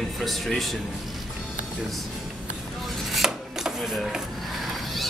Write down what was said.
Frustration, because there's gotta be some way to.